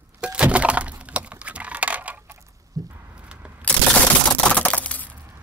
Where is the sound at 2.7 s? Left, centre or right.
Right.